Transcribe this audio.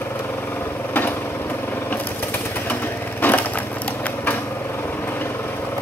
(no speech)